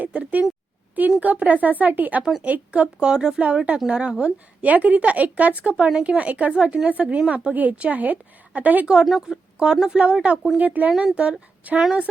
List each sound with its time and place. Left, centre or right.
0.0 s a sound: right
1.2 s speech: right
9.0 s speech: centre; by 11.8 s right